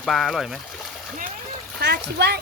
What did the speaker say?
ปลาอร่อยไหม ปลาคิดว่า